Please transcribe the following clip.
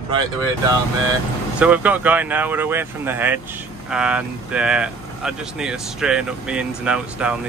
Right the way down there. So we've got going now, we're away from the hedge, and I just need to straighten up my ins and outs down.